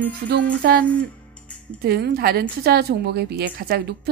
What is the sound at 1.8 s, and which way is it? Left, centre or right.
A woman's voice, right.